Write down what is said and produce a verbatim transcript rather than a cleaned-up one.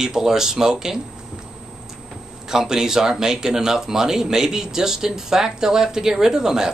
People are smoking. Companies aren't making enough money. Maybe just in fact they'll have to get rid of them after.